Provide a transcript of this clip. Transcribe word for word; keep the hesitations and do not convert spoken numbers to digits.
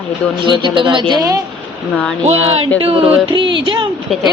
आहे दोन दिवस झालं गादी आणून. आणि त्याचबरोबर त्याच्या.